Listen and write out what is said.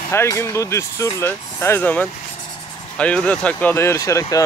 Her gün bu düsturla her zaman hayırda takvada yarışarak devam.